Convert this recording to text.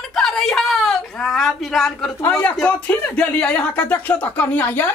करै हौ। का बिरान कर तू? आ या कथी ने देलियै यहाँ के? देखियो त कनिया ये।